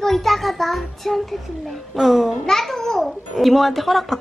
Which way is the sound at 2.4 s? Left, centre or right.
Centre.